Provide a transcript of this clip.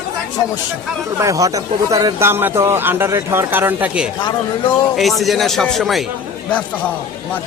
সমস্যা। ভাই, হঠাৎ কবুতরের দাম এত আন্ডার রেট হওয়ার কারণটা কি? কারণ হলো এই সিজনে সবসময় ব্যবসা হওয়া।